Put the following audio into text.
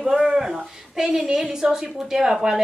River နီၤ. ဖဲအံၤန့ၣ်န့ၣ် လံာ်စီဆှံပူၤတဲဘၣ်ပှၤလ